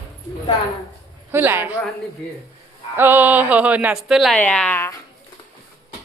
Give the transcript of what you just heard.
હું લાયા? ઓહો, નાસ્તો લાયા.